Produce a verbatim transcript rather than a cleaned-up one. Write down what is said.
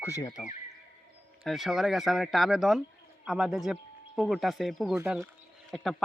খুশি হতাম। সরকারের কাছে আমার একটা আবেদন, আমাদের যে পুকুরটা আছে, এই পুকুরটার একটা।